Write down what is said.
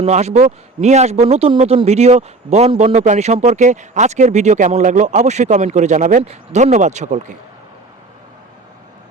আসবো, নিয়ে আসবো নতুন নতুন ভিডিও বন্যপ্রাণী সম্পর্কে। আজকের ভিডিও কেমন লাগলো অবশ্যই কমেন্ট করে জানাবেন। ধন্যবাদ সকলকে।